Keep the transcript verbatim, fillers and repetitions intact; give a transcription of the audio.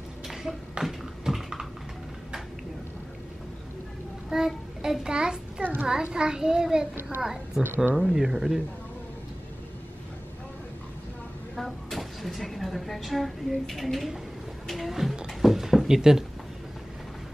But that's the heart. I hear it heart. Uh-huh, you heard it. Oh. Should we take another picture? Are you excited? Yeah. Ethan.